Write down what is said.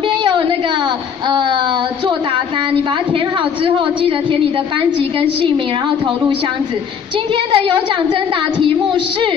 边有那个作答单，你把它填好之后，记得填你的班级跟姓名，然后投入箱子。今天的有奖征答题目是。